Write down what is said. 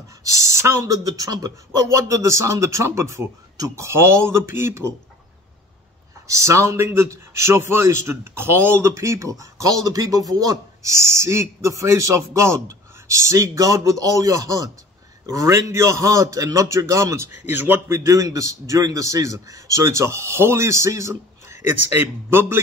Sounded the trumpet. Well, what did they sound the trumpet for? To call the people. Sounding the shofar is to call the people. Call the people for what? Seek the face of God. Seek God with all your heart. Rend your heart and not your garments is what we're doing this during the season. So it's a holy season. It's a biblical